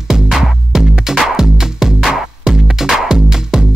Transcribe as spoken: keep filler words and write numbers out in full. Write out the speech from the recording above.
(no speech)